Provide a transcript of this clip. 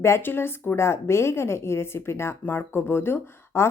Bachelors ಕೂಡ ಬೇಗನೆ ಈ ರೆಸಿಪಿನ ಮಾಡ್ಕೋಬೋದು.